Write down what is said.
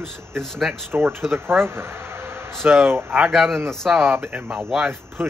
Is next door to the Kroger. So I got in the Saab and my wife pushed.